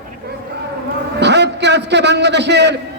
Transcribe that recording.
ভারতকে আজকে বাংলাদেশের।